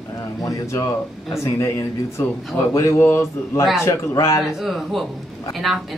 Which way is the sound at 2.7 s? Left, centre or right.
Left.